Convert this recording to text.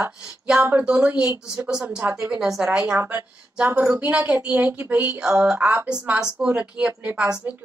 यहाँ पर दोनों ही एक दूसरे को समझाते हुए नजर आए। यहाँ पर जहाँ पर रुबीना कहती हैं कि भाई आप इस मास्क को रखिए अपने पास में।